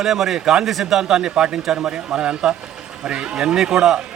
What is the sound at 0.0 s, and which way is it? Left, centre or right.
A man's voice, centre.